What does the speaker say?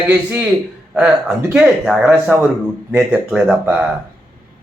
తాగేసి అందుకే త్యాగరాజ స్వామి వారు ఉట్టినే తిట్టలేదబ్బా.